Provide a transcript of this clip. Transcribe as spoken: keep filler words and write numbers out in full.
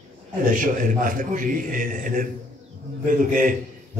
Adesso è rimasta così ed è, vedo che.